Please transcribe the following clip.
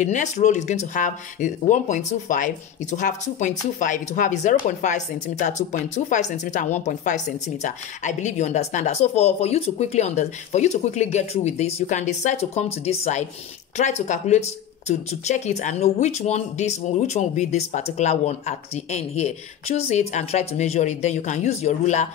The next roll is going to have 1.25, it will have 2.25, it will have a 0.5 centimeter, 2.25 centimeter, and 1.5 centimeter. I believe you understand that. So for you to quickly get through with this, you can decide to come to this side, try to calculate to check it and know which one will be this particular one at the end here. Choose it and try to measure it. Then you can use your ruler.